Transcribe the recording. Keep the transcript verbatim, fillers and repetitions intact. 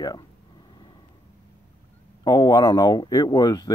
uh, oh, I don't know, it was the